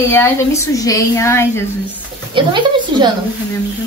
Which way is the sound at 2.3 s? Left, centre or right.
Centre.